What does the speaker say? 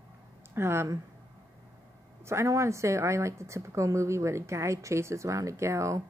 So I don't want to say I like the typical movie where the guy chases around a girl.